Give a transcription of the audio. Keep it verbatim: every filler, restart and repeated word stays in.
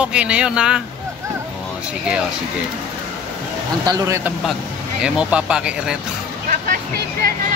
Okay na yun, ha? Oh, sige, oh, sige. Ang taluretang bag. Eh mo papaki ireto. Papa, stapler na.